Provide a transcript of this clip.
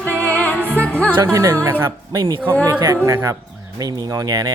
ช่องที่หนึ่งนะครับไม่มีข้อไม่แคกนะครับไม่มีงอแงแน่